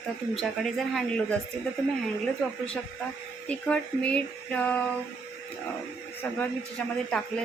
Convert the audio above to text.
तर तुमच्याकडे जर हँडग्लोव्ज असतील तर तुम्ही हँडग्लोव्ज वापरू शकता. तिखट, मीठ सगळं मी त्याच्यामध्ये टाकलेलं.